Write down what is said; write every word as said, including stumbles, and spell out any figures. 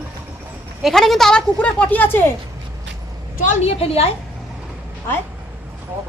এখানে কিন্তু আবার কুকুরের পটি আছে, চল নিয়ে ফেলি, আয় আয়।